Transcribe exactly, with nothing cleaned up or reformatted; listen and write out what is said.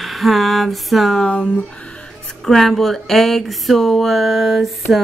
Have some scrambled egg sauce, some